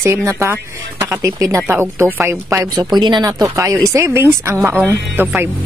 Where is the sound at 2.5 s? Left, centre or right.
Right.